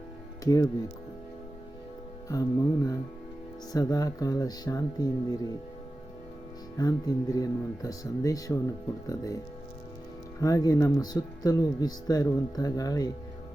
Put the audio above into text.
ಕೇಳಬೇಕು. ಆ ಮೌನ ಸದಾಕಾಲ ಶಾಂತಿಯಿಂದಿರಿ, ಶಾಂತಿಯಿಂದಿರಿ ಅನ್ನುವಂಥ ಸಂದೇಶವನ್ನು ಕೊಡ್ತದೆ. ಹಾಗೆ ನಮ್ಮ ಸುತ್ತಲೂ ಬೀಸ್ತಾ ಇರುವಂಥ ಗಾಳಿ.